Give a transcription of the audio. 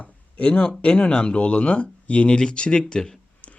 En önemli olanı yenilikçiliktir.